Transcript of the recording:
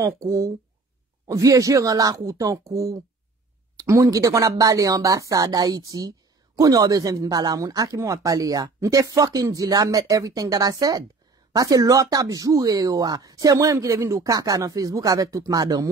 Tankou w, vye jeran lakou tankou w, moun ki te konn ap bale anbasad Ayiti, kounye a w bezwen vin pale a moun, a ki moun w ap pale a? M te fucking di l, I meant everything that I said. Paske lè w t ap joure yo a, se mwen menm ki te vin di w kaka nan Facebook avèk tout madanm ou.